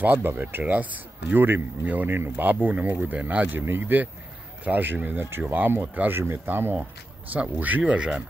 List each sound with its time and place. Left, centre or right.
0.0 s speech: right